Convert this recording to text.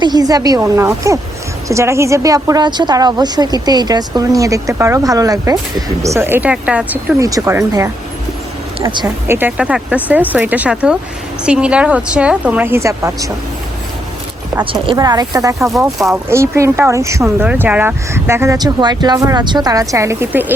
Hijabi ওড়না, ওকে। তো যারা হিজাবি আপুরা আছো তারা অবশ্যই কিন্তু এই ড্রেসগুলো নিয়ে দেখতে পারো, ভালো লাগবে। সো এটা একটা আছে, একটু নিচু করেন ভাইয়া। আচ্ছা, এটা একটা থাকতেছে। সো এটার সাথেও সিমিলার হচ্ছে তোমরা হিজাব পাচ্ছ। আচ্ছা, এবার আরেকটা দেখাবো। পাও, এই প্রিন্টটা অনেক সুন্দর। যারা দেখা যাচ্ছে হোয়াইট লাভার আছো তারা চাইলে কিন্তু।